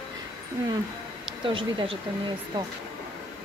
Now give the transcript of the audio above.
To już widać, że to nie jest to.